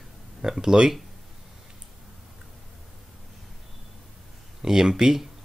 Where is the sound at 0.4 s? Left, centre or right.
Right.